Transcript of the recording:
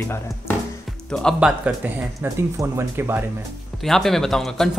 दिखा रहा है। तो अब बात करते हैं नथिंग फ़ोन 1 के बारे में। तो यहाँ पे मैं बताऊंगा।